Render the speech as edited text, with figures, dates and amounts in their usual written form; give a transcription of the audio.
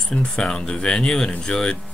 And found the venue and enjoyed